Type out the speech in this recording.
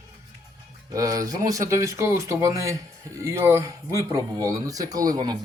Звернувся до військових, щоб вони її випробували. Ну, це коли воно.